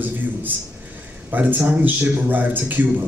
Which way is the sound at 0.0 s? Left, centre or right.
Right.